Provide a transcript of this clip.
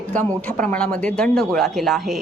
इतका मोठ्या प्रमाणामध्ये दंड गोळा केला आहे.